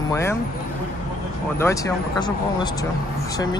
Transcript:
Вот, давайте я вам покажу полностью все меню.